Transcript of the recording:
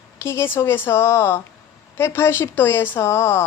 기계 속에서 180도에서.